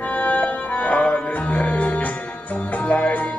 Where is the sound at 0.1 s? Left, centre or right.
Left.